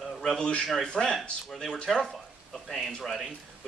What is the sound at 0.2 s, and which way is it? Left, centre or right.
Speech, centre.